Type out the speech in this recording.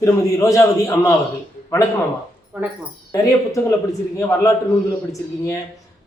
திருமதி ரோஜாவதி அம்மா அவர்கள். வணக்கம் அம்மா. வணக்கம். நிறைய புத்தகங்களை படிச்சிருக்கீங்க, வரலாற்று நூல்களை படிச்சிருக்கீங்க.